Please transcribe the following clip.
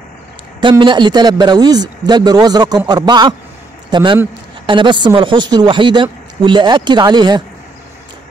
تم نقل 3 براويز، ده البرواز رقم 4. تمام. أنا بس ملحوظتي الوحيدة واللي اكد عليها.